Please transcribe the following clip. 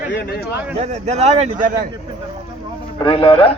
జర ఆగండి, జర. ప్రియులారా.